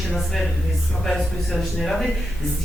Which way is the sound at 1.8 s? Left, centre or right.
Centre.